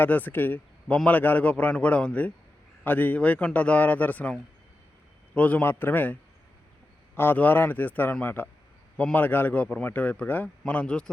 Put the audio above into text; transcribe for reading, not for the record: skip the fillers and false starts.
ఏకాదశికి బొమ్మల గాలిగోపురాన్ని కూడా ఉంది. అది వైకుంఠ ద్వార దర్శనం రోజు మాత్రమే ఆ ద్వారాన్ని తీస్తారనమాట. బొమ్మల గాలిగోపురం అటువైపుగా మనం చూస్తున్న.